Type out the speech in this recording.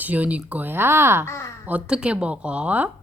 지연이 거야? 어떻게 먹어?